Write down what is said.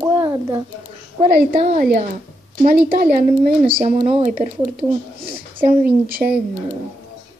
Guarda, guarda l'Italia. Ma l'Italia almeno siamo noi, per fortuna. Stiamo vincendo.